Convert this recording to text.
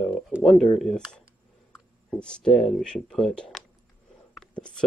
So I wonder if instead we should put the